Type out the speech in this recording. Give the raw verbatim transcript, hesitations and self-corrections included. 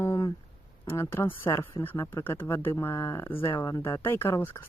Трансерфінг, наприклад, Вадима Зеланда, та й Карлос.